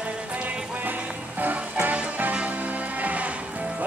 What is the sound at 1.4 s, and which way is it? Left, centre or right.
Music, right.